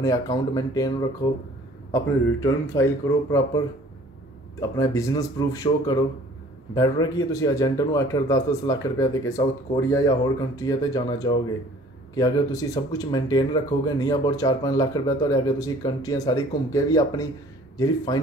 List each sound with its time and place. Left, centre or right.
0.0 s speech: centre
2.4 s speech: centre